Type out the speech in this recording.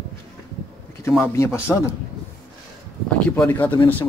Aqui tem uma abinha passando. Aqui pro lado de cá também nós temos.